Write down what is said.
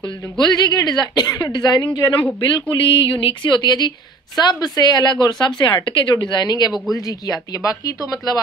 गुलजी की डिजाइनिंग जो है ना वो बिल्कुल ही यूनिक सी होती है जी, सबसे अलग और सबसे हटके जो डिजाइनिंग है वो गुलजी की आती है। बाकी तो मतलब।